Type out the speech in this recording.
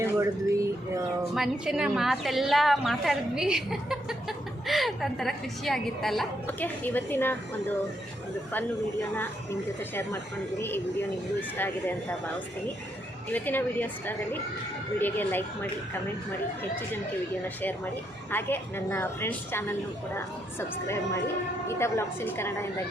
ಹೊಡೆದ್ವಿ. ಮನ್ಸಿನ ಮಾತೆಲ್ಲ ಮಾತಾಡಿದ್ವಿ, ಒಂಥರ ಖುಷಿಯಾಗಿತ್ತಲ್ಲ. ಓಕೆ, ಇವತ್ತಿನ ಒಂದು ಒಂದು ಫನ್ ವಿಡಿಯೋನ ನಿಮ್ಮ ಜೊತೆ ಶೇರ್ ಮಾಡ್ಕೊಂಡಿದ್ದೀನಿ. ಈ ವಿಡಿಯೋ ನಿಮಗೂ ಇಷ್ಟ ಆಗಿದೆ ಅಂತ ಭಾವಿಸ್ತೀನಿ. ಇವತ್ತಿನ ವಿಡಿಯೋ ಇಷ್ಟ ಆದಲ್ಲಿ ವಿಡಿಯೋಗೆ ಲೈಕ್ ಮಾಡಿ, ಕಮೆಂಟ್ ಮಾಡಿ, ಹೆಚ್ಚು ಜನಕ್ಕೆ ವಿಡಿಯೋನ ಶೇರ್ ಮಾಡಿ. ಹಾಗೆ ನನ್ನ ಫ್ರೆಂಡ್ಸ್ ಚಾನಲ್ನು ಕೂಡ ಸಬ್ಸ್ಕ್ರೈಬ್ ಮಾಡಿ. ಗೀತಾ ವ್ಲಾಗ್ಸ್ ಇನ್ ಕನ್ನಡ.